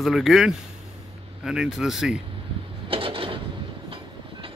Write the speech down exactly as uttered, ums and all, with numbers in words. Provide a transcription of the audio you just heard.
The lagoon and into the sea.